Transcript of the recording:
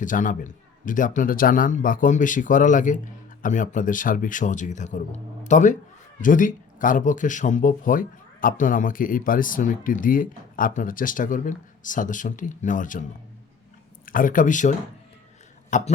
জানাবেন। যদি আপনারা জানান বা কম বেশি করা লাগে, আমি আপনাদের সার্বিক সহযোগিতা করব। তবে যদি কারো পক্ষে সম্ভব হয়, আপনারা আমাকে এই পারিশ্রমিকটি দিয়ে আপনারা চেষ্টা করবেন সাজেশনটি নেওয়ার জন্য। আরেকটা বিষয়।